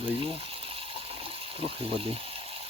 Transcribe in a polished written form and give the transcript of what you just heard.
Даю трохи води.